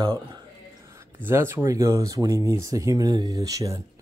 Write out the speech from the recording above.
Out. Because that's where he goes when he needs the humidity to shed.